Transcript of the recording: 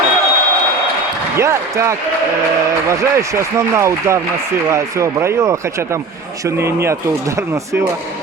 Я так вважаю, що основна ударна сила цього Браїлова, хоча там що не ім'я, то ударна сила.